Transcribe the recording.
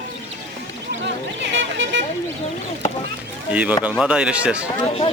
İyi bakalım. Hadi hayırlı işler.